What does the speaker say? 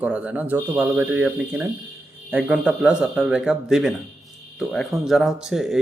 করা যায় না। যত ভালো ব্যাটারি আপনি কেনেন 1 ঘন্টা প্লাস আপনার ব্যাকআপ দেবে না। তো এখন যারা হচ্ছে